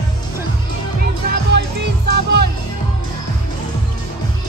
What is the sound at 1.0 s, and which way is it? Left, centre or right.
Music, right.